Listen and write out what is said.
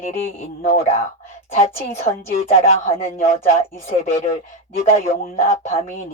일이 있노라. 자칭 선지자라 하는 여자 이세벨을 네가 용납함이니라.